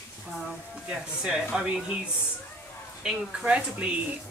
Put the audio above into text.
Wow, yes, yeah. I mean, he's incredibly